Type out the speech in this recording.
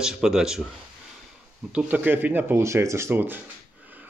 Подачу. Тут такая фигня получается, что вот.